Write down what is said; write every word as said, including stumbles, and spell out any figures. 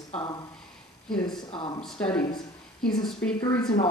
Um, his um, studies. He's a speaker, he's an